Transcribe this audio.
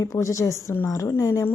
పూజ చేస్తున్నారు. నేనేమో.